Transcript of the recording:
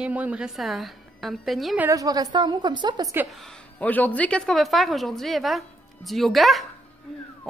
Moi, il me reste à me peigner, mais là, je vais rester en mou comme ça parce que aujourd'hui, qu'est-ce qu'on va faire aujourd'hui, Eva? Du yoga?